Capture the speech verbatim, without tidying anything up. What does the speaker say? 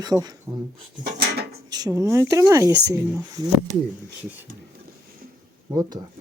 А ну пусти. Що, воно не тримає сильно. Не дивишся собі. Отак.